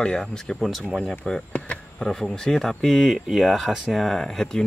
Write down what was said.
Ya, meskipun semuanya berfungsi, tapi ya khasnya head unit.